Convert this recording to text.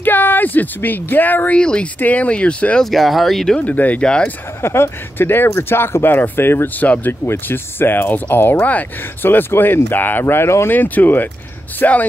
Guys, it's me, Gary Lee Stanley, your sales guy. How are you doing today, guys? Today we're going to talk about our favorite subject, which is sales. All right, so let's go ahead and dive right on into it. Selling.